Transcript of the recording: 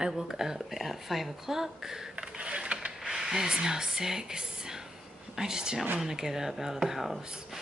I woke up at 5 o'clock. It is now 6. I just didn't want to get up out of the house.